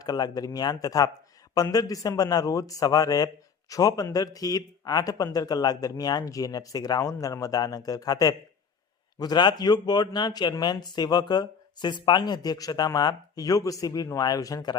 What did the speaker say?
કલાક દરમિયાન તથા 15 ડિસેમ્બરના રોજ સવારે 6:15થી 8:15 કલાક દરમિયાન જીએનએફસી ગ્રાઉન્ડ, નર્મદાનગર ખાતે ગુજરાત યોગ બોર્ડના ચેરમેન સેવક શિષપાલની અધ્યક્ષતામાં યોગ શિબિરનું આયોજન કરાયું.